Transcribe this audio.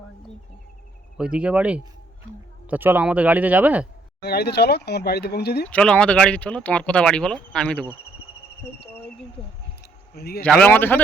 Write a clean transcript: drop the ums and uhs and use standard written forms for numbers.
ওইদিকে বাড়ি। তো চলো আমাদের গাড়িতে যাবে? গাড়িতে চলো, তোমার বাড়িতে পৌঁছে দিই। চলো আমাদের গাড়িতে চলো, তোমার কোথায় বাড়ি বলো, আমি দেবো। ওইদিকে। যাবে আমাদের সাথে?